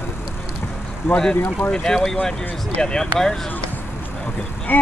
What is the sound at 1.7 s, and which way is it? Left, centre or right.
Speech, centre.